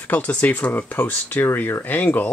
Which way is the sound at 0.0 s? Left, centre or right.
Left.